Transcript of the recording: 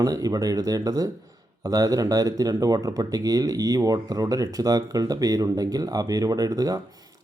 ഇവിടെ എഴുതേണ്ടത്. അതായത് 2002 വോട്ടർ പട്ടികയിൽ ഈ വോട്ടറുടെ രക്ഷിതാക്കളുടെ പേരുണ്ടെങ്കിൽ ആ പേര് ഇവിടെ എഴുതുക.